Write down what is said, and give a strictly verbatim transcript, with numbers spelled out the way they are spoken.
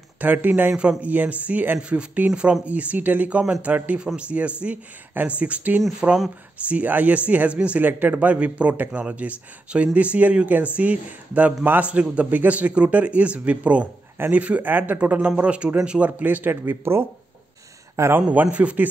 thirty-nine from E N C and fifteen from E C Telecom and thirty from C S C and sixteen from C I S C has been selected by Wipro Technologies. So in this year you can see the mass the biggest recruiter is Wipro. And if you add the total number of students who are placed at Wipro, around one fifty.